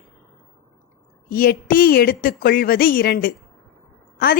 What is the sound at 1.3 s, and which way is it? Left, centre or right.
Speech, left.